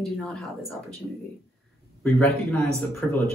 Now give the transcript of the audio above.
Do not have this opportunity. We recognize the privilege.